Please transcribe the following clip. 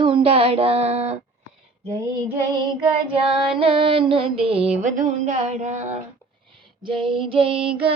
ધુંડાળા. જય જય ગજાનન દેવ ધુંડાળા, જય જય.